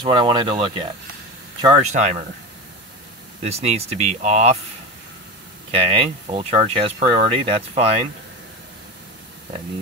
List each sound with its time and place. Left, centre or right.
0.0 s speech: right
1.9 s speech: right
3.4 s speech: right
5.7 s speech: right